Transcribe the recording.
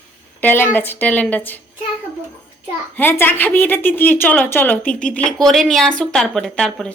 Talent আছে, talent আছে। হ্যাঁ, চা খাবি? এটা তিতলি, চলো চলো, তিতলি করে নিয়ে আসুক, তারপরে তারপরে।